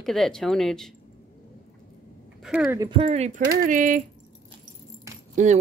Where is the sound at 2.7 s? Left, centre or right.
Centre.